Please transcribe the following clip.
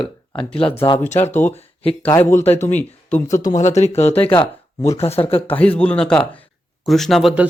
आणि तिला जाब विचारतो, हे काय बोलताय तुम्ही? तुमचं तुम्हाला तरी कळतंय का? मूर्खासारखं काहीच बोलू नका. कृष्णाबद्दल.